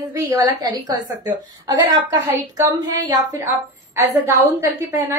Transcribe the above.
भी ये वाला कैरी कर सकते हो। अगर आपका हाइट कम है या फिर आप as a gown करके पहनना।